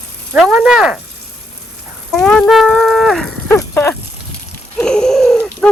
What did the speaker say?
명원아! 명원아! 너